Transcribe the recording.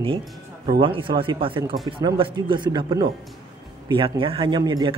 Ini, ruang isolasi pasien COVID-19 juga sudah penuh. Pihaknya hanya menyediakan